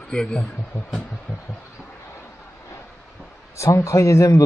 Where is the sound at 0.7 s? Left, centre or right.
Left.